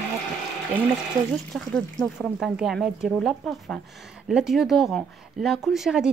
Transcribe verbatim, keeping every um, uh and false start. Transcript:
يعني ما تحتاجوش تاخذوا الذنوب في رمضان كاع، ما ديروا لا بارفان لا déodorant لا كلشي غادي.